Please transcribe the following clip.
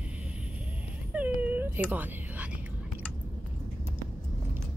이거 안 해요. 안 해요.